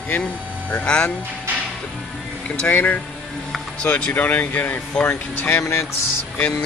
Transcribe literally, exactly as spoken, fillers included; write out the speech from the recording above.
in or on the container so that you don't get any foreign contaminants in